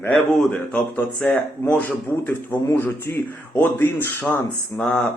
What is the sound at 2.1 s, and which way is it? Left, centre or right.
Speech, left.